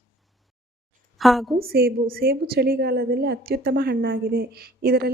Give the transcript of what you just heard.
ಹಾಗೂ ಸೇಬು. ಸೇಬು ಚಳಿಗಾಲದಲ್ಲಿ ಅತ್ಯುತ್ತಮ ಹಣ್ಣಾಗಿದೆ. ಇದರಲ್ಲಿ.